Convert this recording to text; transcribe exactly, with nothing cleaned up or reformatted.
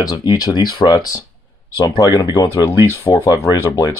Of each of these frets, so I'm probably gonna be going through at least four or five razor blades.